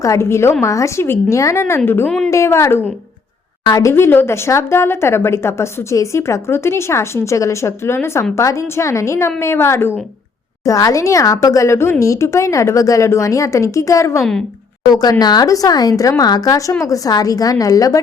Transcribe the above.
అడవిలో మహర్షి విజ్ఞానానందుడు ఉండేవాడు. అడవిలో దశాబ్దాల తరబడి తపస్సు చేసి ప్రకృతిని శాసించగల శక్తులను సంపాదించానని నమ్మేవాడు. గాలిని ఆపగలడు, నీటిపై నడవగలడు అని అతనికి గర్వం. ఒకనాడు సాయంత్రం ఆకాశం ఒకసారిగా నల్లబడి.